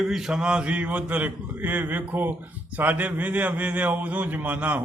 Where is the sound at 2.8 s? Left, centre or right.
Right.